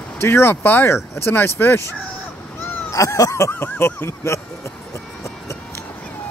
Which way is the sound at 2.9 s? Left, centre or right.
Left.